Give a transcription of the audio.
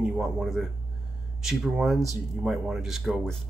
You want one of the cheaper ones, you might want to just go with